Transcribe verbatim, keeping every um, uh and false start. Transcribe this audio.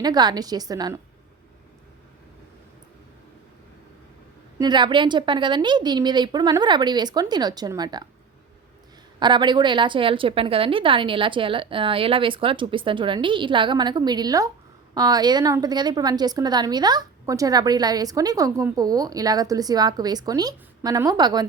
Garnish చేస్తున్నాను. నేను రబడీ అని చెప్పాను కదండి, దీని మీద ఇప్పుడు మనం రబడీ వేసుకొని తినొచ్చు అనమాట. ఆ రబడీ కూడా ఎలా చేయాలో చెప్పాను కదండి, దానిని ఎలా చేయాలో ఎలా వేసుకోవాలో చూపిస్తాను చూడండి. ఇట్లాగా మనకు మిడిల్లో ఏదైనా ఉంటుంది కదా, ఇప్పుడు మనం చేసుకున్న దాని మీద కొంచెం రబడీ ఇలా వేసుకొని కుంకుమ పువ్వు ఇలాగ తులసి ఆకు వేసుకొని మనము భగవంతు.